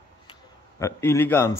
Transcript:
Elegancko.